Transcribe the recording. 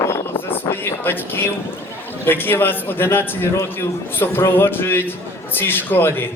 За своїх батьків, які вас 11 років супроводжують в цій школі.